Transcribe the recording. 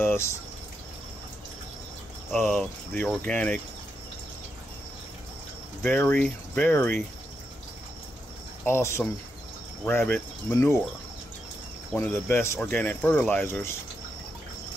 Of the organic, very, very awesome rabbit manure. One of the best organic fertilizers.